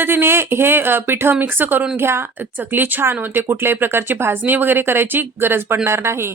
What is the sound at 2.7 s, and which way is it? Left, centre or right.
Speech, right.